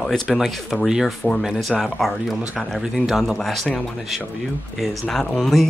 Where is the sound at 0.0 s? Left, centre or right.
Centre.